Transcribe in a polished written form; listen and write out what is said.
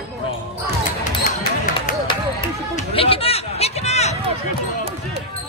Pick him up! Pick him up!